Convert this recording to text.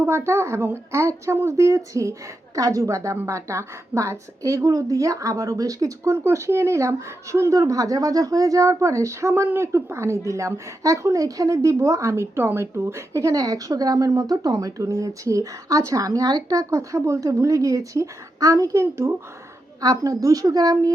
বাটা এবং 1 চামচ দিয়েছি কাজু বাদাম বাটা। বাস, এগুলো দিয়ে আবারও বেশ কিছুক্ষণ কষিয়ে নিলাম। সুন্দর ভাজা ভাজা হয়ে যাওয়ার পরে সামান্য একটু পানি দিলাম। এখন এখানে দিব আমি টমেটো। এখানে 100 গ্রামের মতো টমেটো নিয়েছি। আচ্ছা, আমি আরেকটা কথা বলতে ভুলে গিয়েছি, আমি কিন্তু আপনার 200 গ্রাম নিয়ে।